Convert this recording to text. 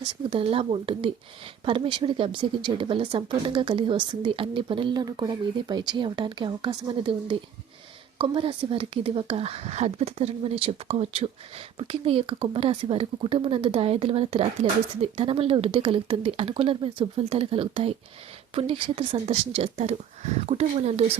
ఆకస్మిక ధనలాభం ఉంటుంది. పరమేశ్వరుడికి అభిషేకం చేయడం వల్ల సంపూర్ణంగా కలిగి వస్తుంది. అన్ని పనుల్లోనూ కూడా మీదే పైచేయి అవడానికి అవకాశం అనేది ఉంది. కుంభరాశి వారికి ఇది ఒక అద్భుత తరుణమనే చెప్పుకోవచ్చు. ముఖ్యంగా ఈ యొక్క కుంభరాశి వారికి కుటుంబనందు దాయాదుల వల్ల తిరాతి లభిస్తుంది. ధనములో వృద్ధి కలుగుతుంది. అనుకూలమైన శుభ ఫలితాలు కలుగుతాయి. పుణ్యక్షేత్ర సందర్శన చేస్తారు. కుటుంబంలో.